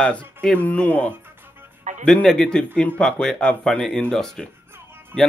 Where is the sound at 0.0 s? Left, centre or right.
Centre.